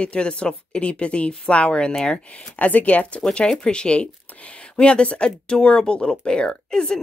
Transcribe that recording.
They threw this little itty bitty flower in there as a gift, which I appreciate. We have this adorable little bear. Isn't